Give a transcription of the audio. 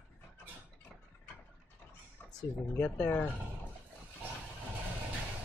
Let's see if we can get there.